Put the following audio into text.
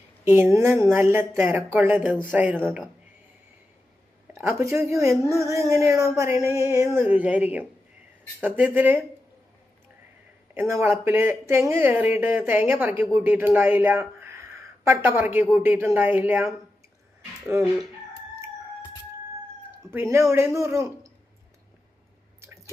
ഇന്ന് നല്ല തിരക്കുള്ള ദിവസമായിരുന്നു കേട്ടോ. അപ്പോൾ ചോദിക്കും, എന്നും ഇത് എങ്ങനെയാണോ പറയണേന്ന് വിചാരിക്കും. സത്യത്തിൽ ഇന്ന് വളപ്പിൽ തെങ്ങ് കയറിയിട്ട് തേങ്ങ പറക്കി കൂട്ടിയിട്ടുണ്ടായില്ല, പട്ട പറക്കി കൂട്ടിയിട്ടുണ്ടായില്ല. പിന്നെ അവിടെ നിന്ന് പറഞ്ഞു.